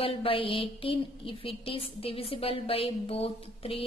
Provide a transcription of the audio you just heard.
By 18 if it is divisible by both 3.